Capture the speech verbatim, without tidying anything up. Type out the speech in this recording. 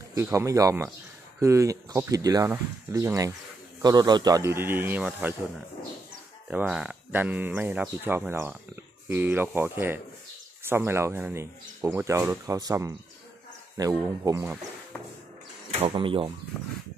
คือเขาไม่ยอมอ่ะ คือเขาผิดอยู่แล้วเนาะหรือยังไง ก็รถเราจอดอยู่ดีๆอย่างงี้มาถอยชนอ่ะ แต่ว่าดันไม่รับผิดชอบให้เราอ่ะ คือเราขอแค่ ซ่อมให้เราแค่นั้นเอง ผมก็จะเอารถเขาซ่อม ในอู่ของผมครับ เขาก็ไม่ยอม